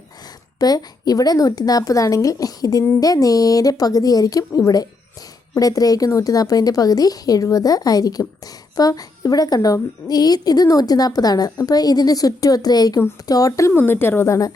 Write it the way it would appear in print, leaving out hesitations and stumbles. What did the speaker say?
ഇപ്പോൾ ഇവിടെ 140 ആണെങ്കിൽ ഇതിന്റെ നേരെ പകുതിയായിരിക്കും ഇവിടെ. ഇവിടെ എത്രയായിരിക്കും? 140-ന്റെ പകുതി 70 ആയിരിക്കും. അപ്പോൾ ഇവിടെ കണ്ടോ, ഇത് 140 ആണ്. അപ്പോൾ ഇതിന്റെ ചുറ്റും എത്രയായിരിക്കും? ടോട്ടൽ 360 ആണ്.